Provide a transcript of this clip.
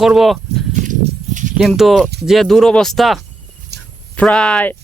করব, কিন্তু যে দুরবস্থা, প্রায়।